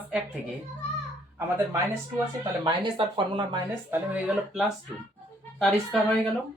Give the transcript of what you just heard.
এক থেকে আমাদের মাইনাস টু আছে, তাহলে মাইনাস তার ফর্মুলা মাইনাস, তাহলে হয়ে গেল প্লাস টু, তার স্কোয়ার হয়ে গেল।